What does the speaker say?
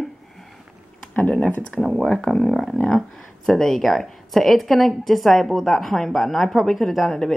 I don't know if it's going to work on me right now. So there you go. So it's going to disable that home button. I probably could have done it a bit